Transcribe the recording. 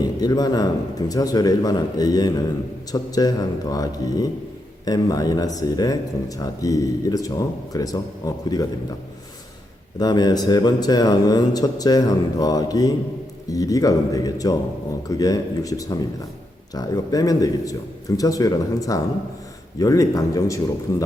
일반항, 등차수열의 일반항 AN은 첫째 항 더하기 n-1의 공차 D 이렇죠. 그래서 9D가 됩니다. 그 다음에 세 번째 항은 첫째 항 더하기 2D가 그럼 되겠죠. 그게 63입니다. 자, 이거 빼면 되겠죠. 등차수열은 항상 연립방정식으로 푼다.